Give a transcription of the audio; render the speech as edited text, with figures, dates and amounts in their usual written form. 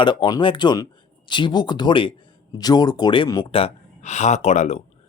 আর অন্য একজন চিবুক ধরে জোর করে মুখটা হা করালো।